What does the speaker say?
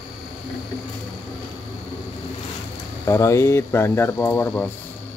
Toroid Bandar Power, bos.